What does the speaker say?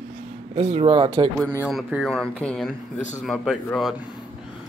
This is the rod I take with me on the pier when I'm kinging. This is my bait rod.